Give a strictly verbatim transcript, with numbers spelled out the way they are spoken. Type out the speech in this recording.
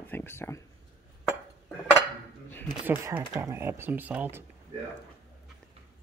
Think so. So far I've got my Epsom salt. Yeah.